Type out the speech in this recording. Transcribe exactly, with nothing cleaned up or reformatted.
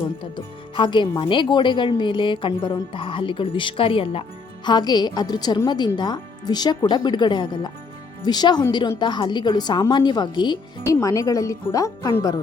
ಅಂಥದ್ದು. ಹಾಗೆ ಮನೆ ಗೋಡೆಗಳ ಮೇಲೆ ಕಂಡುಬರುವಂತಹ ಹಲ್ಲಿಗಳು ವಿಷಕಾರಿ ಅಲ್ಲ. ಹಾಗೆ ಅದ್ರ ಚರ್ಮದಿಂದ ವಿಷ ಕೂಡ ಬಿಡುಗಡೆ ಆಗಲ್ಲ. ವಿಷ ಹೊಂದಿರುವಂತಹ ಹಲ್ಲಿಗಳು ಸಾಮಾನ್ಯವಾಗಿ ಮನೆಗಳಲ್ಲಿ ಕೂಡ ಕಂಡುಬರೋದು.